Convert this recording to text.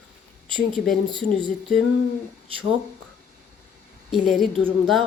Çünkü benim sinüzitim çok ileri durumda.